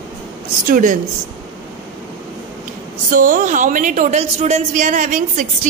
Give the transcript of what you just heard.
Students. So how many total students we are having? 60.